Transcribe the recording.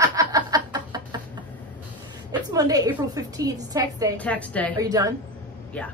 It's Monday, April 15th. It's tax day. Tax day. Are you done? Yeah.